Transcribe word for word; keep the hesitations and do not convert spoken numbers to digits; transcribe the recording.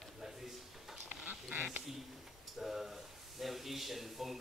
Like this, you can see the navigation phone.